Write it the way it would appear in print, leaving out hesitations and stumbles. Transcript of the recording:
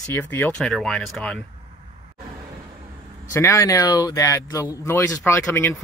See if the alternator whine is gone. So now I know that the noise is probably coming in from